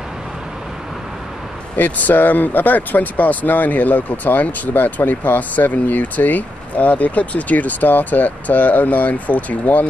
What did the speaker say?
It's about 20 past 9 here local time, which is about 20 past 7 UT. The eclipse is due to start at 09:41.